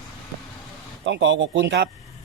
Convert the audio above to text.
ต้องขอขอบคุณครับ